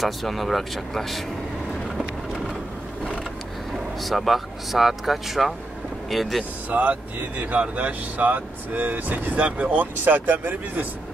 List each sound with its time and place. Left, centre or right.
0.0 s speech: centre
3.7 s speech: centre
6.7 s speech: right
10.0 s speech: right